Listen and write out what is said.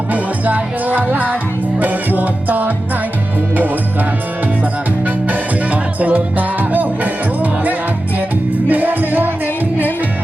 หัวใจละลายเปิดโหวตตอนไหนคงโหวตกันสนั่นไม่ต้องกลัวตา คอลลาเจนเนื้อเนื้อเน้นเน้น